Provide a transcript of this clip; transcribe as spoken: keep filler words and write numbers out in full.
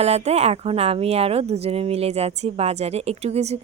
বেলাতে এখন আমি আরও দুজনে মিলে যাচ্ছি বাজারে একটু কিছু।